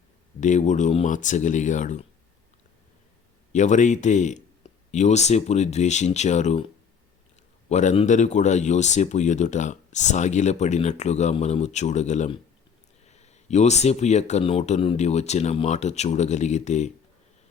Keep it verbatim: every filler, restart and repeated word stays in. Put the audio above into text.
దేవుడు మార్చగలిగాడు. ఎవరైతే యోసేపుని ద్వేషించారో వారందరూ కూడా యోసేపు ఎదుట సాగిలపడినట్లుగా మనము చూడగలం. యోసేపు యొక్క నోట నుండి వచ్చిన మాట చూడగలిగితే.